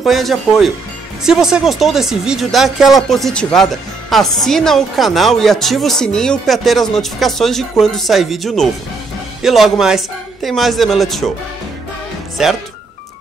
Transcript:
Campanha de apoio. Se você gostou desse vídeo, dá aquela positivada, assina o canal e ativa o sininho para ter as notificações de quando sai vídeo novo. E logo mais, tem mais The Mullet Show, certo?